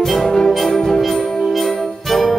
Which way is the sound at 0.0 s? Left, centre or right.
Centre.